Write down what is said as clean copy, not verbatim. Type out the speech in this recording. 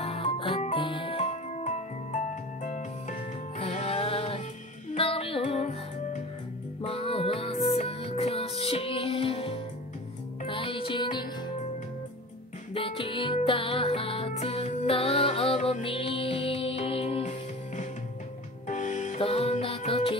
って。 I love you もう少し大事にできたはずなのに、どんな時。